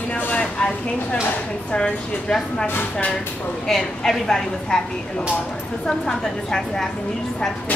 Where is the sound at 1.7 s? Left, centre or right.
Left.